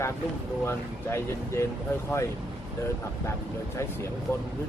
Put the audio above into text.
การนุ่มนวลใจเย็นๆค่อยๆเดินผลักดันโดยใช้เสียงคนหรือ